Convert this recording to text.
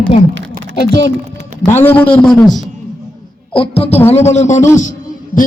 একজন ভালো মনের মানুষ, অত্যন্ত ভালো মনের মানুষ।